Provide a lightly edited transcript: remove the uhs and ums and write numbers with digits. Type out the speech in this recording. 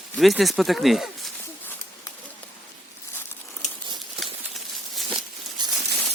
Дивись, не спотикни.